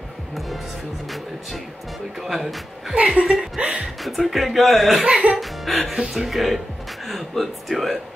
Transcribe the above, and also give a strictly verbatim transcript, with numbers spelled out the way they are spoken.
It just feels a little itchy, but go ahead. It's okay, go ahead. It's okay. Let's do it.